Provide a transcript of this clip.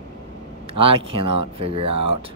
I cannot figure out.